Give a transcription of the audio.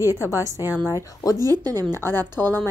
Diyete başlayanlar, o diyet dönemine adapte olamayan.